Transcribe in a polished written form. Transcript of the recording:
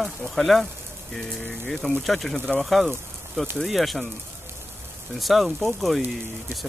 Ojalá que estos muchachos hayan trabajado todo este día, hayan pensado un poco y que se